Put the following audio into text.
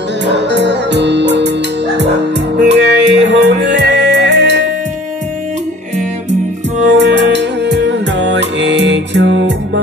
Ngày hôn lễ em không đòi châu.